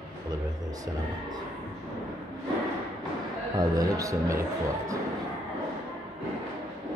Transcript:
قبل 3 سنوات. هذا لبس الملك فؤاد.